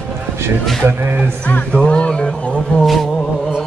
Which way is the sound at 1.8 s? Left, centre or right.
Left.